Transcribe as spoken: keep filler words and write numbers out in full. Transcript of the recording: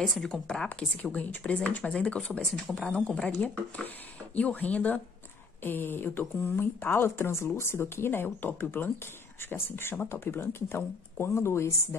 Onde comprar, porque esse aqui eu ganhei de presente, mas ainda que eu soubesse onde comprar, não compraria. E o Renda, é, eu tô com um Impala translúcido aqui, né, o Top Blanc, acho que é assim que chama, Top Blanc. Então, quando esse